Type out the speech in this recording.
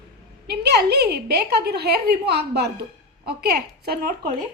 ನಿಮಗೆ ಅಲ್ಲಿ ಬೇಕಾಗಿರೋ ಹೇರ್ ರಿಮೂವ್ ಆಗಬಾರ್ದು. ಓಕೆ, ಸೊ ನೋಡ್ಕೊಳ್ಳಿ.